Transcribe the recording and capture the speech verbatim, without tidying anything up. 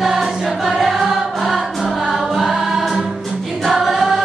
Siapa dapat melawan? Kita.